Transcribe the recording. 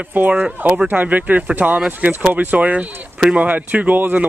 4 overtime victory for Thomas against Colby Sawyer. Primo had 2 goals in the